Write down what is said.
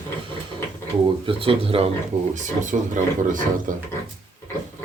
По 500 грам, по 700 грам поросята.